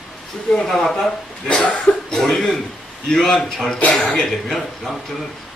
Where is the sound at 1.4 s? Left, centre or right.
Left.